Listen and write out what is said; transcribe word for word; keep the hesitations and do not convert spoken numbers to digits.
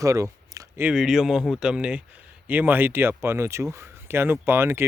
ખરો. એ વિડીયોમાં હું તમને એ માહિતી આપવાનો છું કે આનું પાન કેવી.